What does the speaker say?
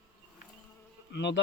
Ну.